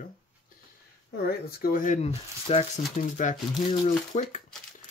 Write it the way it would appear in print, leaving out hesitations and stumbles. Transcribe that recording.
All right, let's go ahead and stack some things back in here real quick.